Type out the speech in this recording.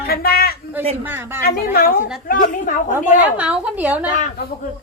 คันว่า เอ้ยสิมาบ้าน อันนี้เหมารอบนี้เหมาคนเดียว แล้วเหมาคนเดียวนะ จ้างก็บ่คือ